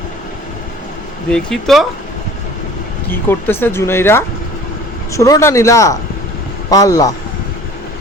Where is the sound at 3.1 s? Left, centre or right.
Centre.